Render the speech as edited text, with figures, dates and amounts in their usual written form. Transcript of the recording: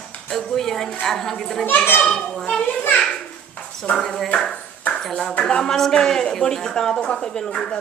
ᱟᱹᱜᱩᱭᱟᱹᱧ, ᱟᱨᱦᱚᱸ ᱜᱤᱫᱽᱨᱟᱹᱧ ᱯᱟᱸᱡᱟ ᱟᱹᱜᱩ ᱠᱚᱣᱟ᱾ ᱥᱚᱢᱚᱭ ᱨᱮ ᱪᱟᱞᱟᱣ ᱫᱟᱜ ᱢᱟ ᱱᱚᱰᱮ ᱵᱟᱹᱲᱤᱡ ᱜᱮᱛᱟᱢᱟ, ᱟᱫᱚ ᱚᱠᱟ ᱠᱷᱚᱡ ᱵᱮᱱ ᱟᱹᱜᱩᱭᱮᱫᱟ?